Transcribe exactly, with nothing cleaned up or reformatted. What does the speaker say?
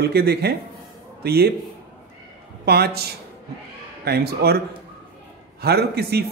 के देखें तो ये पांच टाइम्स, और हर किसी।